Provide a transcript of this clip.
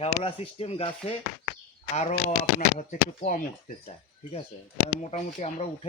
শ্যাওলা সিস্টেম গাছে আরও আপনার হচ্ছে একটু কম উঠতে চায়, ঠিক আছে। মোটামুটি আমরা উঠে।